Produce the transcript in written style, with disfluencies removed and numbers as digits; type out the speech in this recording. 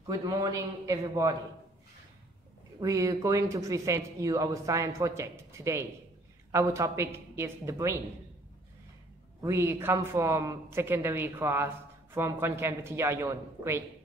Good morning, everybody. We're going to present you our science project today. Our topic is the brain. We come from secondary class from Khon Kaen Wittayayon, grade